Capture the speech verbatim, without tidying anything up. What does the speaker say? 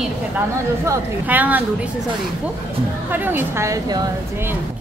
이렇게 나눠줘서 되게 다양한 놀이시설이 있고 활용이 잘 되어진.